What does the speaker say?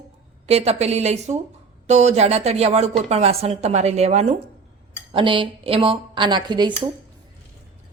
કે તપેલી લઈશું. તો જાડા તળિયાવાળું કોઈ પણ વાસણ તમારે લેવાનું અને એમાં આ નાખી દઈશું.